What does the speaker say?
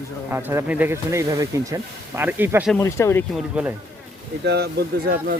আচ্ছা, আপনি দেখে শুনে এইভাবে কিনছেন। আর এই পাশের মরিচটা, ওইটা কি মরিচ বলে? এটা বলতেছে আপনার।